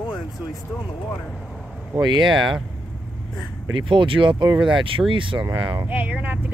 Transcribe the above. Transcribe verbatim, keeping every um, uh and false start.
Going, so he's still in the water. Well, yeah. But he pulled you up over that tree somehow. Yeah, you're gonna have to